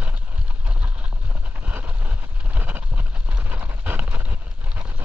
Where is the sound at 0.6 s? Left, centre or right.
Centre.